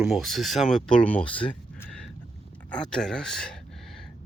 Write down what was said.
Polmosy, same polmosy. A teraz